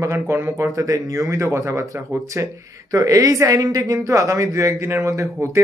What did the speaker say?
কর্মকর্তাদের নিয়মিত কথাবার্তা হচ্ছে। তো এই সাইনিংটা কিন্তু আগামী দু একদিনের মধ্যে হতে